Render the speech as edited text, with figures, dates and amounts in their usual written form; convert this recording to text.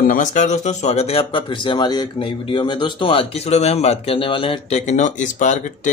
नमस्कार दोस्तों, स्वागत है आपका फिर से हमारी एक नई वीडियो में। दोस्तों आज की वीडियो में हम बात करने वाले हैं टेक्नो स्पार्क।